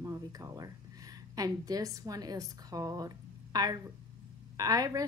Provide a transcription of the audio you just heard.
Mauve color. And this one is called Iris.